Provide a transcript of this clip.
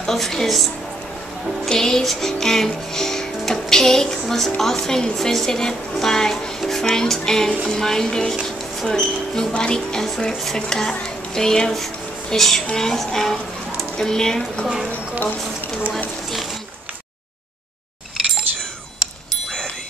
Of his days, and the pig was often visited by friends and minders, for nobody ever forgot the of his strength and the miracle of the web. The end. 2. Ready.